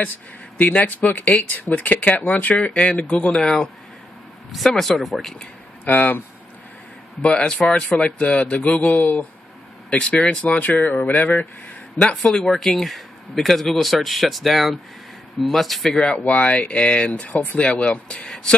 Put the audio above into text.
The Nextbook 8 with KitKat Launcher and Google Now, semi sort of working. But as far as for like the Google Experience Launcher or whatever, not fully working because Google Search shuts down. Must figure out why, and hopefully I will. So.